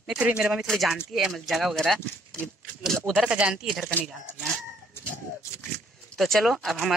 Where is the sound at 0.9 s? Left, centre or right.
Centre.